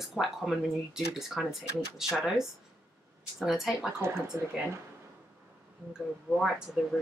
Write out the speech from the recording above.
It's quite common when you do this kind of technique with shadows. So I'm going to take my kohl pencil again and go right to the root.